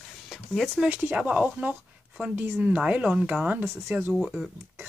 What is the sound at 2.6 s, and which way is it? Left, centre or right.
Speech, centre.